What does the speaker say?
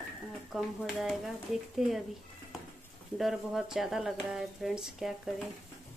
कम हो जाएगा। देखते हैं, अभी डर बहुत ज़्यादा लग रहा है फ्रेंड्स, क्या करें।